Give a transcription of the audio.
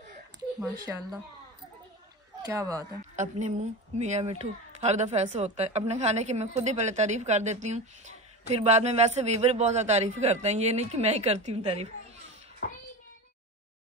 माशाअल्लाह, क्या बात है। अपने मुंह मियाँ मिठू, हर दफ़ा ऐसा होता है। अपने खाने की मैं खुद ही पहले तारीफ़ कर देती हूँ, फिर बाद में वैसे वीवर बहुत ज़्यादा तारीफ़ करते हैं, ये नहीं कि मैं ही करती हूँ तारीफ़।